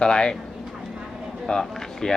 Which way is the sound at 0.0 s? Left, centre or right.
Centre.